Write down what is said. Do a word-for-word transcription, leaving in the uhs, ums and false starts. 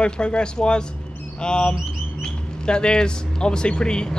Progress wise, um, that there's obviously pretty.